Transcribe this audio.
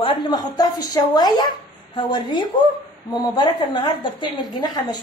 وقبل ما احطها في الشوايه هوريكم ماما بركة النهارده بتعمل جناحه مشوية.